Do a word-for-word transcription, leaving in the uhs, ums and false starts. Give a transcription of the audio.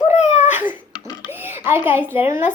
Buraya. Arkadaşlarımla.